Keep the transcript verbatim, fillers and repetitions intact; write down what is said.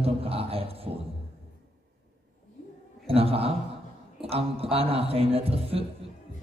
ከዓ ኣየጥፍኡን። ንሕና ከዓ ቋንቋና ከይነጥፍእ።